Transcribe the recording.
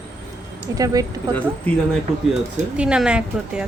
এটা ওয়েট কত? 3 আনা 1 রতি আছে। 3 আনা 1 রতি।